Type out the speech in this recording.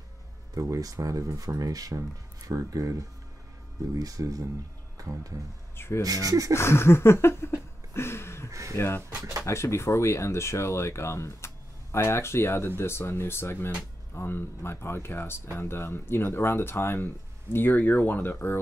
The wasteland of information for good releases and content. True, man. Yeah. Actually, before we end the show, like, I actually added this new segment on my podcast, and you know, around the time you're one of the